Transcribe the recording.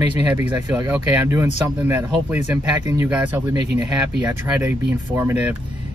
Makes me happy because I feel like, okay, I'm doing something that hopefully is impacting you guys, hopefully making you happy. I try to be informative.